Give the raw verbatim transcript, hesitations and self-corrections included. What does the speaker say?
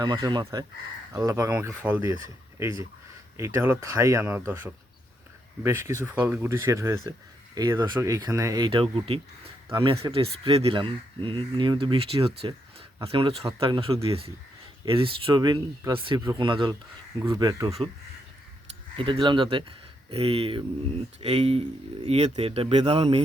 মাসের মাথায় আল্লাহ পাক আমাকে ফল দিয়েছে। এই যে এইটা হলো থাই আনার দর্শক, বেশ কিছু ফল গুটি সেট হয়েছে। এই যে দর্শক, এইখানে এইটাও গুটি। তো আমি আজকে একটা স্প্রে দিলাম, নিয়মিত বৃষ্টি হচ্ছে, আজকে আমরা ছত্রাকনাশক দিয়েছি, এরিস্ট্রোবিন প্লাস সিপ্রোকোনাজল গ্রুপের একটা ওষুধ। এটা দিলাম যাতে এই এই ইয়েতে এটা বেদানার মেইন।